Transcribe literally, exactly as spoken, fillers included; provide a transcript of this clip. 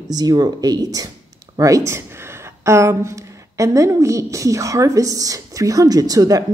zero eight, right? Um, and then we he harvests three hundred, so that